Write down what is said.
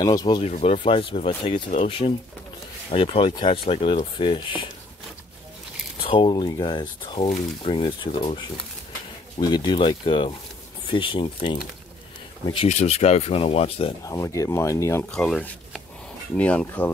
I know it's supposed to be for butterflies, but if I take it to the ocean, I could probably catch like a little fish. Totally, guys, totally bring this to the ocean. We could do like a fishing thing. Make sure you subscribe if you want to watch that. I'm gonna get my neon color.